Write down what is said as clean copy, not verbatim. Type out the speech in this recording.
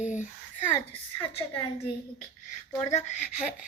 Sadece saça geldik. Bu arada.